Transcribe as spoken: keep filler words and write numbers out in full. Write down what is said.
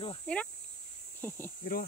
이리 와. 이리 와.